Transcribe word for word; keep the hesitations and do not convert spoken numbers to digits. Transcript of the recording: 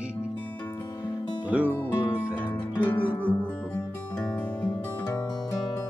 Bluer than blue.